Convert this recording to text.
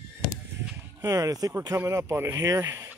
All right, I think we're coming up on it here.